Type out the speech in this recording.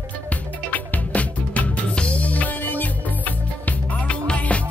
So many news.